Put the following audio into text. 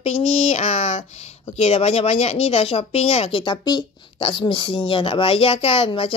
Ni okey, dah banyak-banyak ni dah shopping kan. Okey, tapi tak semestinya nak bayar kan. Macam